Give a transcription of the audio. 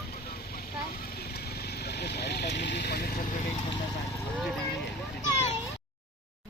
काय? बाहेर टाकली की कॉलेज टेन्शन नाही, पाणी. डिग्री घ्यायची.